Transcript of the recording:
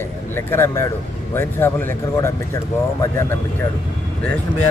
Liquor అమ్మాడు, wine షాపులో liquor కూడా అమ్మించాడు, గోవా మద్యాన్ని అమ్మించాడు, రేషన్ బియ్యాన్ని.